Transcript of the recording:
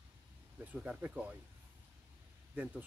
Le sue carpe koi dentro.